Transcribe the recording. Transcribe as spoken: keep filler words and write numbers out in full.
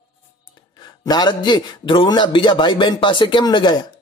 નારદજી ધ્રુવના બીજા ભાઈ બહેન પાસે કેમ ન ગયા?